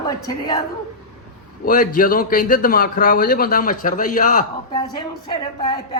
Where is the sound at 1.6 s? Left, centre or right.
Centre.